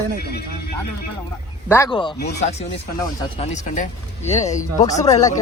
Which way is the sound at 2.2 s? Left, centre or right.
Left.